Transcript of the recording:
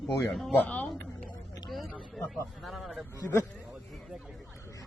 പോവുകയാണ്. വാ.